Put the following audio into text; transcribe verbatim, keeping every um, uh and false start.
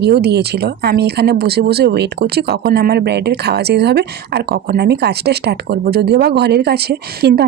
দিয়েছিল। আমি এখানে বসে বসে ওয়েট করছি কখন আমার ব্রাইডের খাওয়া শেষ হবে আর কখন আমি কাজটা স্টার্ট করব। যদিও বা ঘরের কাছে, কিন্তু।